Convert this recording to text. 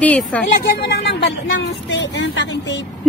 This. Ilagyan mo lang ng packing tape.